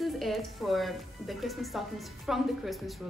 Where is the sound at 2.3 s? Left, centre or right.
Centre.